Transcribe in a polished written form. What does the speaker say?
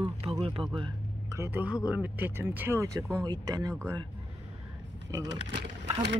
버글버글. 그래도 흙을 밑에 좀 채워주고 있던 흙을 이거 화분.